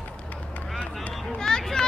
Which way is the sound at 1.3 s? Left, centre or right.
Centre.